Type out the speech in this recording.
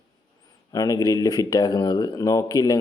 ആണ് ഗ്രില്ല് ഫിറ്റാക്കുന്നത്. നോക്കിയില്ലെങ്കിൽ.